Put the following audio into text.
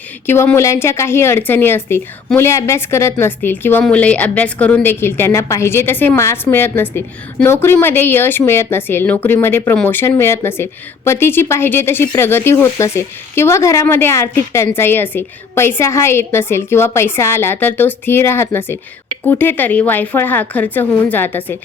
किंवा मुलांच्या काही अडचणी असतील, मुले अभ्यास करत नसतील किंवा मुले अभ्यास करून देखील त्यांना पाहिजे तसे मार्क्स मिळत नसतील, नोकरीमध्ये यश मिळत नसेल, नोकरीमध्ये प्रमोशन मिळत नसेल, पतीची पाहिजे तशी प्रगती होत नसेल किंवा घरामध्ये आर्थिक टंचाई असेल, पैसा हा येत नसेल किंवा पैसा आला तर तो स्थिर राहत नसेल, कुठेतरी वायफळ हा खर्च होऊन जात असेल.